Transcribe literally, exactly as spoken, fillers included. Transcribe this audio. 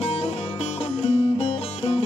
(no speech)